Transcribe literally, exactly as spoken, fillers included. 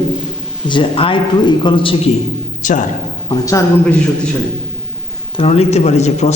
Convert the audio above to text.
যে I two equal হচ্ছে কি চার, মানে চার গুণ বেশি শক্তিশালী। তাহলে আমরা লিখতে পারি যে।